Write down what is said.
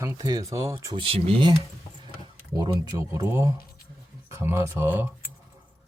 상태에서 조심히 오른쪽으로 감아서.